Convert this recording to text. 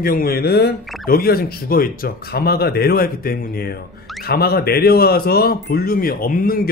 경우에는 여기가 지금 죽어있죠. 가마가 내려와 있기 때문이에요. 가마가 내려와서 볼륨이 없는